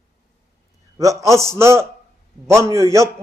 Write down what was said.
Ve asla banyo yapma.